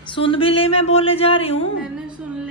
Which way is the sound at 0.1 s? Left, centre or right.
Centre.